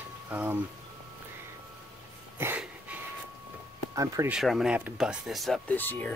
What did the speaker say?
I'm pretty sure I'm gonna have to bust this up this year.